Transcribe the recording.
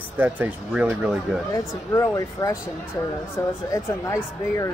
That tastes really, really good. It's real refreshing too. So it's a nice beer.